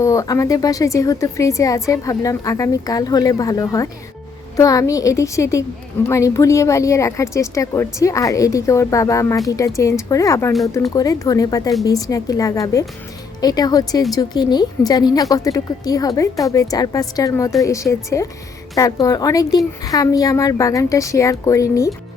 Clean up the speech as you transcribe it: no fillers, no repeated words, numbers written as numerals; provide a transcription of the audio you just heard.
তো আমাদের বাসায় যেহেতু ফ্রিজে আছে, ভাবলাম আগামীকাল হলে ভালো হয়। তো আমি এদিক সেদিক মানে ভুলিয়ে বালিয়ে রাখার চেষ্টা করছি। আর এদিকে ওর বাবা মাটিটা চেঞ্জ করে আবার নতুন করে ধনে পাতার বীজ নাকি লাগাবে। এটা হচ্ছে জুকিনি, জানি না কতটুকু কি হবে, তবে 4-5টার মতো এসেছে। তারপর অনেক দিন আমি আমার বাগানটা শেয়ার করিনি।